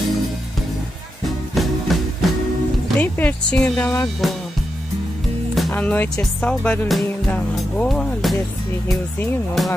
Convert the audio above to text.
Bem pertinho da lagoa. À noite é só o barulhinho da lagoa, desse riozinho, não.